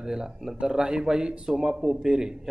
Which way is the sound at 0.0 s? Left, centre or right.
Centre.